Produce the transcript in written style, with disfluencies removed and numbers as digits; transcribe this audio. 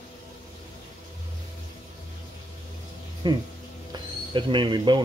That's mainly bone.